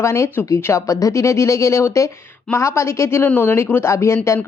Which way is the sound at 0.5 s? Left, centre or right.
Left.